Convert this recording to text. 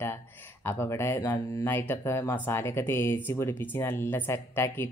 അപ്പോൾ ഇവിടെ നന്നായിട്ടൊക്കെ മസാലയൊക്കെ തേച്ച് പിടിപ്പിച്ച് നല്ല സെറ്റാക്കി.